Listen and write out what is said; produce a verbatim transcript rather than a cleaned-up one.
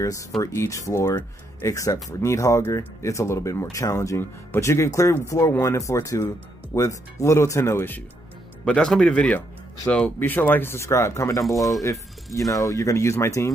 For each floor, except for Nidhoggur. It's a little bit more challenging, but you can clear floor one and floor two with little to no issue. But that's gonna be the video. So be sure to like and subscribe. Comment down below if you know you're gonna use my team.